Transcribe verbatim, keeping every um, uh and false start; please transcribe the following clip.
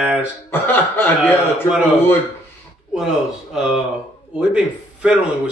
Yeah, the triple Uh, what else? wood. What else? Uh, we've been fiddling with.